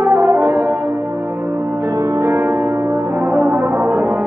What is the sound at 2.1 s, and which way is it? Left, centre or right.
Music, right.